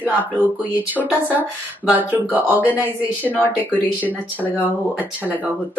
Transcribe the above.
आप लोगों को ये छोटा सा बाथरूम का ऑर्गेनाइजेशन और डेकोरेशन अच्छा लगा हो।